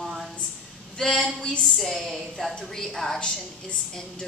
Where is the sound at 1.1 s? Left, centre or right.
Centre.